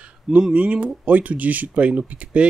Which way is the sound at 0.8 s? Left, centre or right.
Right.